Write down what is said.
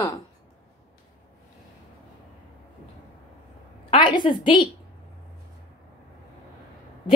All right, this is deep.